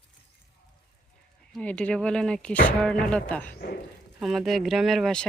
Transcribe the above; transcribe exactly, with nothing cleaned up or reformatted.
এটিরে বলে নাকি স্বর্ণলতা আমাদের গ্রামের ভাষায়।